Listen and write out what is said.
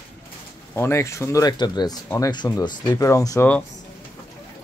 অনেক সুন্দর একটা ড্রেস, অনেক সুন্দর। স্লিপের অংশ।